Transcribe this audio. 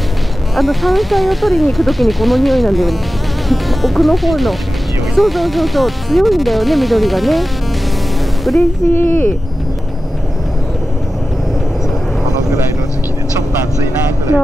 山菜を取りに行くときにこの匂いなんだよね。奥の方の。そうそうそうそう、強いんだよね、緑がね。嬉しい。このぐらいの時期でちょっと暑いなぐらい。